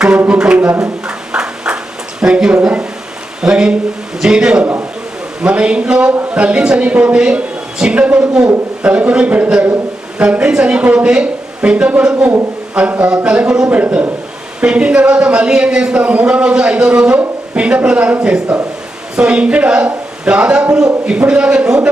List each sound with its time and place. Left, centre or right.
0.3 s a sound: centre
3.4 s a man's voice: centre
4.6 s a man's voice: right
5.4 s a man's voice: centre
14.6 s a man's voice: centre